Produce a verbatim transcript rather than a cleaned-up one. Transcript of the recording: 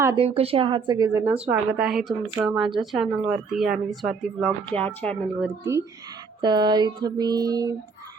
महादेव, कसे आहात सगळेजण? स्वागत आहे तुमचं माझ्या चॅनलवरती आणि स्वाती ब्लॉग या चॅनलवरती. तर इथं मी.